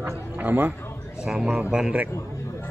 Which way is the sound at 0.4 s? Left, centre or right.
Right.